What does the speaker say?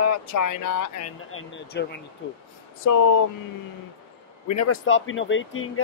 China, and Germany too. So we never stop innovating.